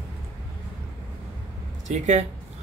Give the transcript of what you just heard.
ठीक है।